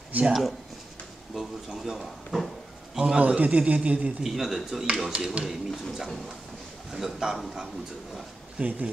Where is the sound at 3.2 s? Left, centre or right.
Right.